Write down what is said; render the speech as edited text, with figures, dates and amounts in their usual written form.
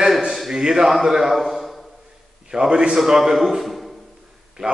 Wie jeder andere auch. Ich habe dich sogar berufen.